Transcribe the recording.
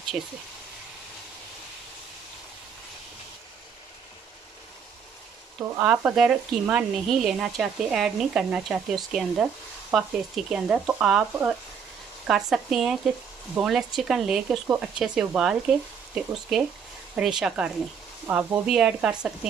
अच्छे से। तो आप अगर कीमा नहीं लेना चाहते, ऐड नहीं करना चाहते उसके अंदर पफ पेस्ट्री के अंदर, तो आप कर सकते हैं कि बोनलेस चिकन लेके उसको अच्छे से उबाल के तो उसके रेशा कर लें, आप वो भी ऐड कर सकते हैं।